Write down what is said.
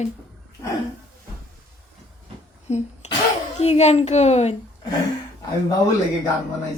কি গান কোন? আমি বাবুর লেগে গান বানাইছি।